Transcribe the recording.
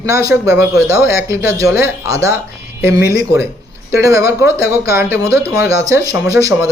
কীটনাশক ব্যবহার করে দাও, 1 লিটার জলে আধা মিলি করে। তো এটা ব্যবহার করো, দেখো কারেন্টের মধ্যে তোমার গাছের সমস্যার সমাধান।